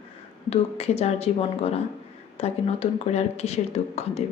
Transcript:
দুঃখে যার জীবন গড়া, তাকে নতুন করে আর কিসের দুঃখ দেব?